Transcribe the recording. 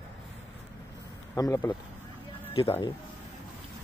Dame la pelota. Quieta ahí.